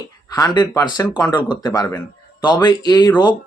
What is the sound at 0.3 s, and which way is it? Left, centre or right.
Speech, centre.